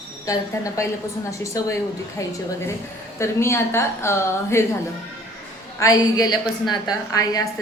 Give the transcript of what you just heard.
कारण त्यांना पहिल्यापासून अशी सवय होती खायची वगैरे. तर मी आता हे झालं, आई गेल्यापासून आता आई असते.